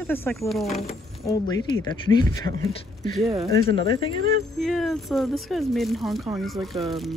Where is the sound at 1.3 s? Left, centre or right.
Centre.